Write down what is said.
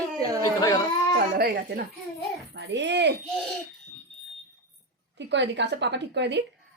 এই তো হয়ে গেল। চলো, হয়ে গেছে না? আরে ঠিক করে দিক, আসো পাপা ঠিক করে দিক।